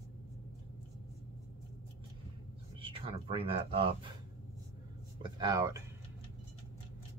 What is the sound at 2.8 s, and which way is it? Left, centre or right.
Speech, centre.